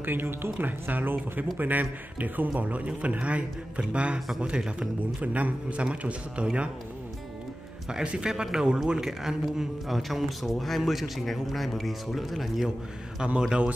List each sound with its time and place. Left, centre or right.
0.0 s a man's voice: right; by 4.8 s centre
5.2 s a man's voice: right
7.9 s a man's voice: centre
13.2 s a man's voice: centre